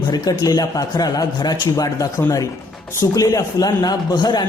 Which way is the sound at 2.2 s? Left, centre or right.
Left.